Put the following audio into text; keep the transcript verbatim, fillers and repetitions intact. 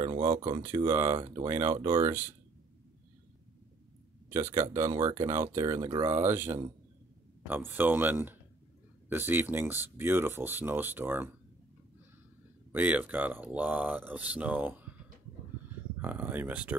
And welcome to uh, Dwayne Outdoors. Just got done working out there in the garage, and I'm filming this evening's beautiful snowstorm. We have got a lot of snow. Hi, Mister